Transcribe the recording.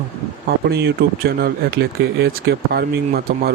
આપણી YouTube channel એટલે કે HK ફાર્મિંગમાં તમારું.